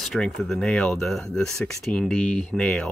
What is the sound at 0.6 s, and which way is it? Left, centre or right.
Speech, centre.